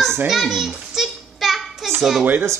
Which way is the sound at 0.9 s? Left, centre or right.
Centre.